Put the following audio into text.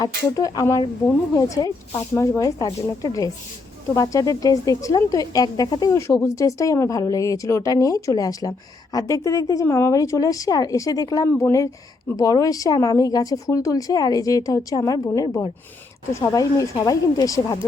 আর ছোট আমার বোনও হয়েছে 5 মাস বয়স, তার জন্য একটা ড্রেস। তো বাচ্চাদের ড্রেস দেখছিলাম, তো এক দেখাতেই ওই সবুজ ড্রেসটাই আমার ভালো লেগে গেছিলো, ওটা নিয়েই চলে আসলাম। আর দেখতে দেখতে যে মামা বাড়ি চলে এসেছি, আর এসে দেখলাম বোনের বড় এসছে আর মামি গাছে ফুল তুলছে। আর এই যে এটা হচ্ছে আমার বোনের বর। তো সবাই কিন্তু এসে ভাবছে।